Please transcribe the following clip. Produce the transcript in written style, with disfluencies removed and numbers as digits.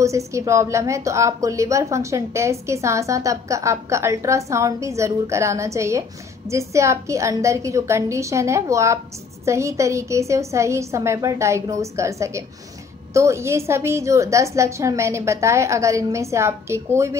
की प्रॉब्लम है तो आपको liver function test के साथ साथ आपका अल्ट्रासाउंड भी ज़रूर कराना चाहिए, जिससे आपकी अंदर की जो कंडीशन है वो आप सही तरीके से और सही समय पर डायग्नोज कर सकें। तो ये सभी जो 10 लक्षण मैंने बताए, अगर इनमें से आपके कोई भी